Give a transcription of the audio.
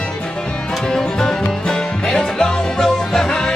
And it's a long road behind.